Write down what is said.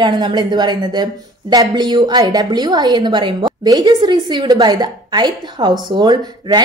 ആണ് നമ്മൾ എന്ത് പറയുന്നത്? WI. WI എന്ന് പറയുമ്പോൾ wages received by the ith household.